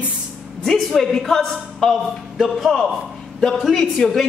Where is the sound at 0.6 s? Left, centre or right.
Centre.